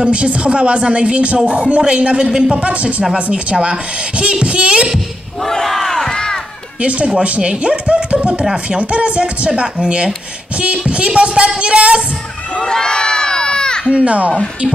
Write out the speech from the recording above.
Bym się schowała za największą chmurę i nawet bym popatrzeć na was nie chciała. Hip, hip! Hurra! Jeszcze głośniej. Jak tak to potrafią? Teraz jak trzeba? Nie. Hip, hip, ostatni raz! Hurra! No i